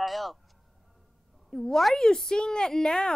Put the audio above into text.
Why are you seeing that now?